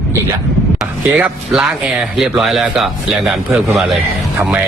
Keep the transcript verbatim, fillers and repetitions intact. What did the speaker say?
อีกแล้วโอเคครับล้างแอร์เรียบร้อยแล้วก็แรงดันเพิ่มขึ้นมาเลยทำไม